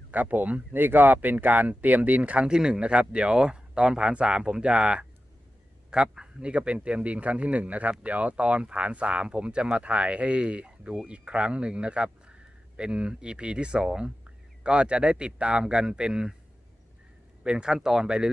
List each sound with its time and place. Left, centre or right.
0.1 s speech: right
2.4 s speech: centre
17.4 s speech: centre